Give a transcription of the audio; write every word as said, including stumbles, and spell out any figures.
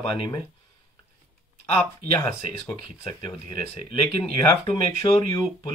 पानी में। आप यहां से इसको खींच सकते हो धीरे से, लेकिन you have to make sure you pull.